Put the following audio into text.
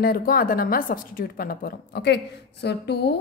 இருக்கோ அதை நம்ம சப்ஸ்டிடியூட் பண்ண போகிறோம். Okay, so 2.